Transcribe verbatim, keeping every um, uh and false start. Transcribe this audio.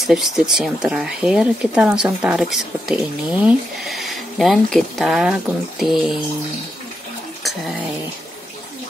Slip stitch yang terakhir, kita langsung tarik seperti ini dan kita gunting. Oke.